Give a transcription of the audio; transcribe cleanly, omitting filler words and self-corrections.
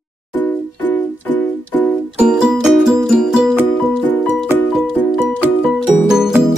(no speech)